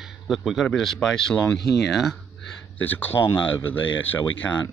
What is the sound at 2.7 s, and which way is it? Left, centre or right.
Speech, left.